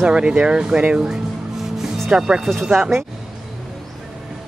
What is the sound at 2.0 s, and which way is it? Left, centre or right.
Speech, centre.